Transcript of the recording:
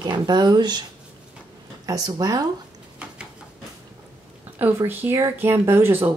Gamboge as well. Over here, Gamboge is a